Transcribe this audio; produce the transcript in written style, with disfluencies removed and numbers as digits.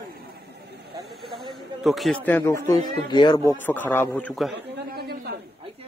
तो खींचते हैं दोस्तों इसको, गियर बॉक्स खराब हो चुका है।